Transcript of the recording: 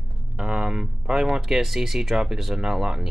Probably won't get a CC drop because I'm not a lot in